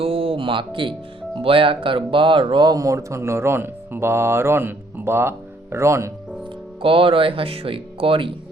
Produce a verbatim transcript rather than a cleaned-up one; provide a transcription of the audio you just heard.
তোমাকে, বয়াকার বা র মূর্ধন্য রন, বারণ, বা রন। ক রয় হস্যই করি।